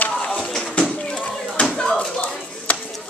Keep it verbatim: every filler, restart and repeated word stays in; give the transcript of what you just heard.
So close.